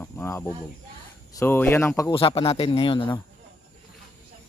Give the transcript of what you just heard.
Mga kabubog. So yan ang pag-uusapan natin ngayon, ano.